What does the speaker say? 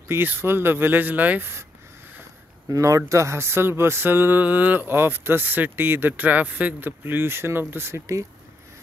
Peaceful, the village life, not the hustle bustle of the city, the traffic, the pollution of the city.